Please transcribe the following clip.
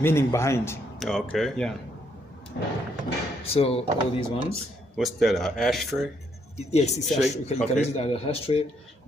Meaning behind. Okay. Yeah. So all these ones. What's that? Ashtray? Yes, it's ashtray. You can use it as a ashtray.